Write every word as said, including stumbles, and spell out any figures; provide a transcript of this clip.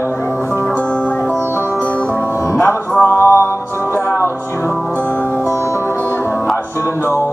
And I was wrong to doubt you. I should have known.